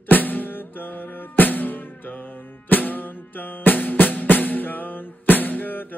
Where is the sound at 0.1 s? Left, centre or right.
Left.